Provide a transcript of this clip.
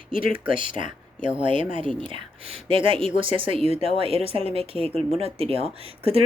이를 것이라. 여호와의 말이니라. 내가 이곳에서 유다와 예루살렘의 계획을 무너뜨려 그들을